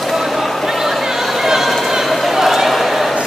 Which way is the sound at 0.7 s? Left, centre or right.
Centre.